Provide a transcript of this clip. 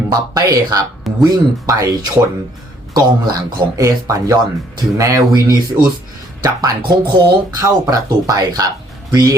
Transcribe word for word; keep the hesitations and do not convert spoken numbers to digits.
บัปเป้ครับ วิ่งไปชนกองหลังของเอสปันยอน ถึงแม้วีนิซิอุสจะปั่นโค้งๆเข้าประตูไปครับ V